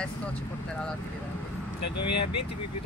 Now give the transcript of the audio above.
Questo ci porterà ad alti livelli. Nel 2020 Pipita.